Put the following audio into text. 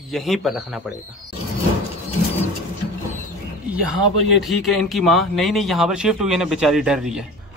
यहीं पर रखना पड़ेगा। यहाँ पर ये ठीक है, इनकी माँ नहीं यहाँ पर शिफ्ट हुई है ना, बेचारी डर रही है।